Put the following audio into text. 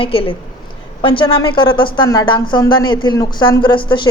केलेत. पंचनामे करत असताना डांगसौंदाणे येथील नुकसानग्रस्त.